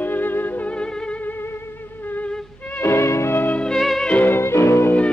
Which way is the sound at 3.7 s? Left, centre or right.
Centre.